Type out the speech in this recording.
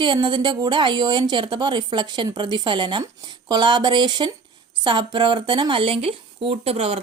എന്നതിന്റെ കൂടെ ION ചേർത്തപ്പോൾ reflection പ്രതിഫലനം, കൊളാബറേഷൻ സഹപ്രവർത്തനം അല്ലെങ്കിൽ കൂട്ടുപ്രവർത്തനം.